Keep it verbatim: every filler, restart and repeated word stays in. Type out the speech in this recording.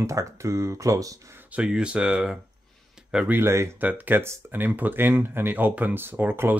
Contact to close. So you use a, a relay that gets an input in and it opens or closes.